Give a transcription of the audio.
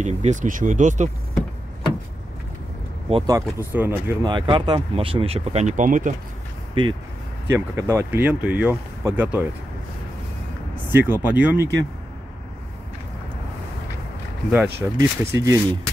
Бесключевой доступ. Вот так вот устроена дверная карта. Машина еще пока не помыта. Перед тем, как отдавать клиенту, ее подготовят. Стеклоподъемники. Дальше обивка сидений.